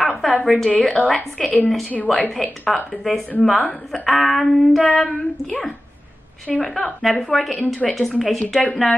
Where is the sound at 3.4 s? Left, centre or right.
Centre.